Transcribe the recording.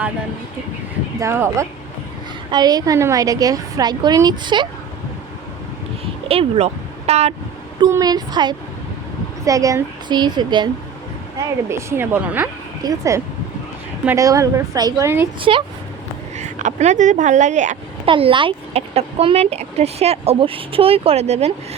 আদা নাকি যা হবে। আর এখানে মা এটাকে ফ্রাই করে নিচ্ছে। এই ব্লগটা 2 minute 5 second, 3 second, হ্যাঁ, এটা বেশি না, বড় না, ঠিক আছে? মা এটাকে ভালো করে ফ্রাই করে নিচ্ছে। আপনার যদি ভালো লাগে, একটা লাইক, একটা কমেন্ট, একটা শেয়ার অবশ্যই করে দেবেন।